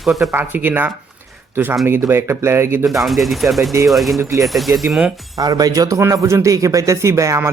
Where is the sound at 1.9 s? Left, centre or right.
Right.